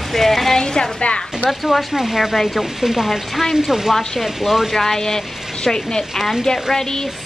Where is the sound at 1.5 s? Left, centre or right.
Centre.